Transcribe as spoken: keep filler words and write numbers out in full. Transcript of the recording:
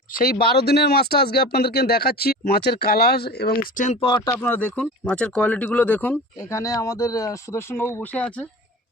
সেই বারো দিনের মাছটা আজকে আপনাদেরকে দেখাচ্ছি। মাছের কালার এবং স্ট্রেংথ পাওয়ারটা আপনারা দেখুন, মাছের কোয়ালিটিগুলো দেখুন। এখানে আমাদের আহ, সুদর্শনবাবু বসে আছে।